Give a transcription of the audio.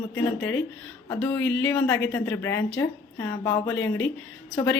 ಮುತ್ತಿನ ಅಂತೇಳಿ. ಅದು ಇಲ್ಲಿ ಒಂದು ಆಗೈತೆ ಅಂತ್ರಿ ಬ್ರ್ಯಾಂಚ್, ಬಾಹುಬಲಿ ಅಂಗಡಿ. ಸೊ ಬರೀ.